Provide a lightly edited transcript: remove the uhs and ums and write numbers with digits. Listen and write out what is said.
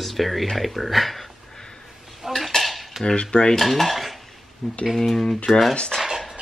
Is very hyper. There's Bryton getting dressed.